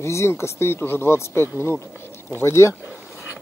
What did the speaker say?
Резинка стоит уже 25 минут в воде.